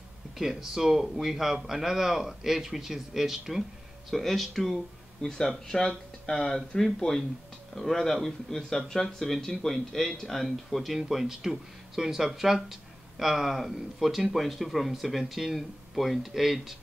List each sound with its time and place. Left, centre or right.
0.4 s a man's voice: centre
5.2 s speech: centre